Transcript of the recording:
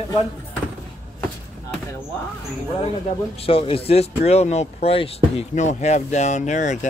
So is this drill no price you no have down there? Is